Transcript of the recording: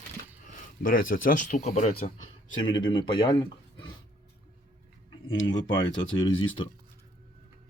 Береться ця штука, береться всеми любимый паяльник. Випаюється цей резистор.